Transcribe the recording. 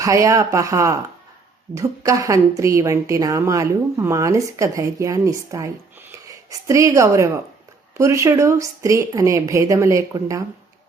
భయాపహ, దుఃఖహంత్రి వంటి నామాలు మానసిక ధైర్యాన్ని ఇస్తాయి. స్త్రీ గౌరవం. పురుషుడు స్త్రీ అనే భేదము లేకుండా.